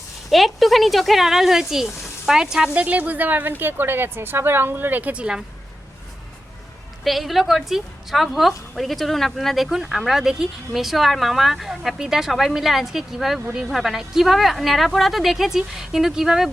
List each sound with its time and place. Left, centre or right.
0.3 s a woman's voice: centre
2.8 s speech: right
7.0 s a woman's voice: centre